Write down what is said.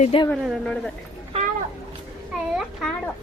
ನಿದ್ದೆ ಬರೋದ ನೋಡಿದೆ. ಕಾಡು, ಅದೆಲ್ಲ ಕಾಡು.